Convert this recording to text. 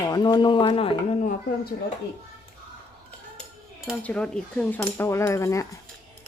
นัวนัวๆหน่อยนัวนัวๆเพิ่มชูรสอีก เพิ่มชูรสอีกครึ่งช้อนโต๊ะเลยวันเนี้ย